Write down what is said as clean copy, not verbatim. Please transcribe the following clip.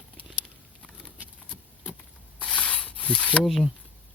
Тут теж.